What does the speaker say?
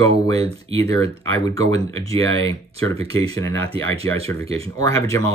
Go with either, I would go with a GIA certification and not the IGI certification, or have a